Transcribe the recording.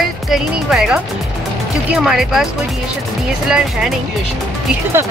कर ही नहीं पाएगा क्योंकि हमारे पास कोई DSLR है नहीं।